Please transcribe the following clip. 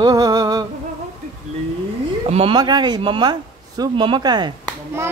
अब मम्मा कहाँ गई? मम्मा शुभ, मम्मा कहाँ है?